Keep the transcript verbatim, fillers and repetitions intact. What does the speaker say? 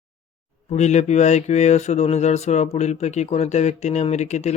पुढील P Y Q असो दोन हजार सोळा. पुढीलपैकी कोणत्या व्यक्तीने अमेरिकेतील?